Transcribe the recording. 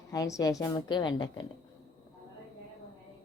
അതിന് ശേഷം നമുക്ക് വെണ്ടക്ക ഇടാം.